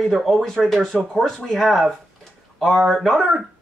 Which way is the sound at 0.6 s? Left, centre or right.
Centre.